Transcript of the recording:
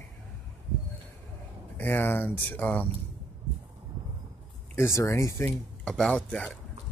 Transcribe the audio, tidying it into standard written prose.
And is there anything about that?